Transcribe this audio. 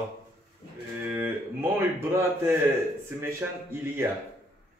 Мой брат смешан Илья.